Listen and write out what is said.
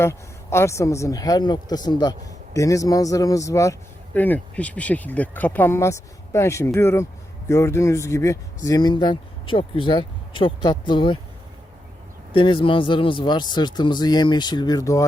Arsamızın her noktasında deniz manzaramız var. Önü hiçbir şekilde kapanmaz. Ben şimdi diyorum, gördüğünüz gibi zeminden çok güzel, çok tatlı bir deniz manzaramız var. Sırtımızı yemyeşil bir doğa.